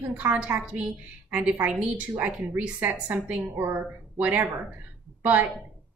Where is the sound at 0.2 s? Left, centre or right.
Centre.